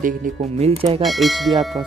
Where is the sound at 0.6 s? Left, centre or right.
Right.